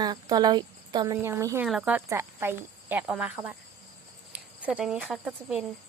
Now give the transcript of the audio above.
ตอนมันยังไม่แห้งเราก็จะไปแอบเอามาเข้าบ้าน ส่วนอันนี้ค่ะก็จะเป็น